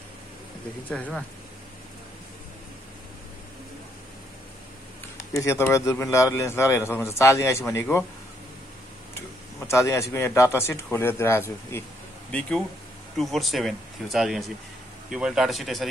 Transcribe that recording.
देखिन्छ यसमा। त्यसै तपाईँ दूरबीन लगाएर लेन्स लगाएर हेर्न सक्नुहुन्छ। चार्जिङ आइसी भनेको म चार्जिङ आइसीको यहाँ डाटा सिट खोलेर दिइरहेको छु। BQ247 थियो चार्जिङ आइसी। यो मैले डाटा सिट यसरी।